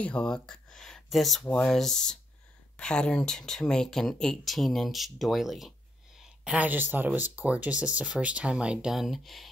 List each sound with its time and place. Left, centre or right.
0.0 s speech: centre
6.1 s speech: centre